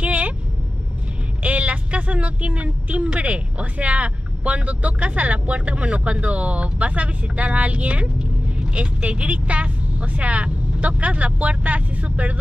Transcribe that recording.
Que las casas no tienen timbre. O sea, cuando tocas a la puerta, bueno, cuando vas a visitar a alguien, gritas, o sea, tocas la puerta así súper.